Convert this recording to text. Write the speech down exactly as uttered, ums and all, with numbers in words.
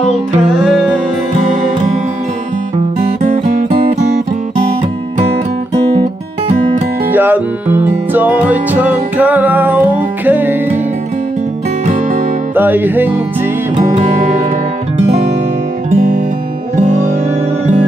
艇。人在唱卡拉 OK，弟兄姊妹。會。